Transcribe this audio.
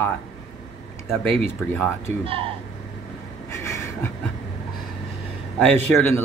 Hot. That baby's pretty hot too. I shared in the